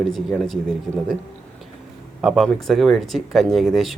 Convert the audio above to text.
മേടിച്ചിരിക്കുകയാണ് ചെയ്തിരിക്കുന്നത്. അപ്പോൾ ആ മിക്സൊക്കെ മേടിച്ച് കഞ്ഞി ഏകദേശം.